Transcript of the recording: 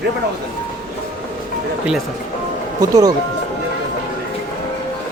ಇಲ್ಲ ಸರ್, ಪುತ್ತೂರು ಹೋಗುತ್ತೆ.